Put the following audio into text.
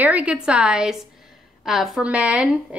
Very good size for men.